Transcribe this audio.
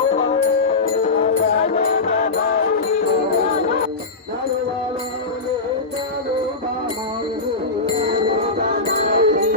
Dnyanoba.